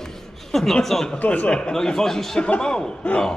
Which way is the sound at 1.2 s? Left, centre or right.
Left.